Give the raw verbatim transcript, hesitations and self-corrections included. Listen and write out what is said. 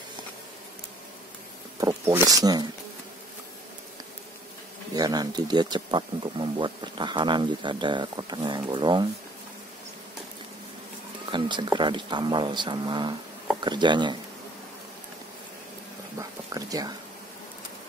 propolisnya, biar nanti dia cepat untuk membuat pertahanan. Jika ada kotaknya yang bolong, akan segera ditambal sama pekerjanya, lebah pekerja.